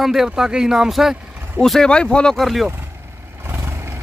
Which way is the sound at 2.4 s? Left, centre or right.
Centre.